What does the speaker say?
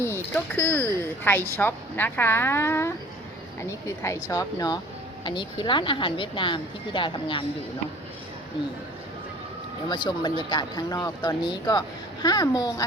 นี่ก็คือไทยช็อปนะคะ อันนี้คือไทยช็อปเนาะ อันนี้คือร้านอาหารเวียดนามที่พี่ดาทำงานอยู่เนาะ นี่ เดี๋ยวมาชมบรรยากาศข้างนอก ตอนนี้ก็5โมง